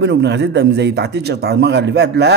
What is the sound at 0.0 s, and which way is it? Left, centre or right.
Speech, right.